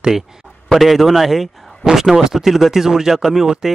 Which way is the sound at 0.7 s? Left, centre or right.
Centre.